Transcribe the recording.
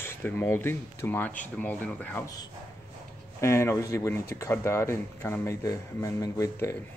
The molding to match the molding of the house. And obviously we need to cut that and kind of make the amendment with the